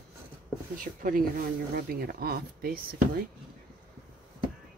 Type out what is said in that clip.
As you're putting it on, you're rubbing it off, basically.